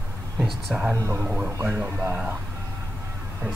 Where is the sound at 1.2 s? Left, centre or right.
Right.